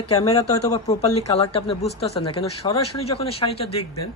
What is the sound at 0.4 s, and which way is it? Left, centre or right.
Speech, centre.